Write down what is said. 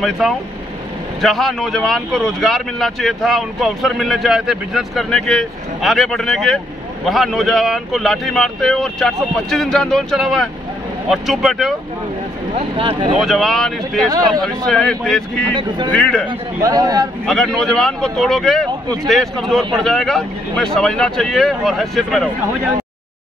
समझता हूँ। जहां नौजवान को रोजगार मिलना चाहिए था, उनको अवसर मिलने चाहिए थे बिजनेस करने के, आगे बढ़ने के, वहां नौजवान को लाठी मारते हो और 425 दिन से आंदोलन चला हुआ है और चुप बैठे हो। नौजवान इस देश का भविष्य है, इस देश की रीढ़ है। अगर नौजवान को तोड़ोगे तो देश कमजोर पड़ जाएगा। तुम्हें समझना चाहिए और हैसियत में रहो।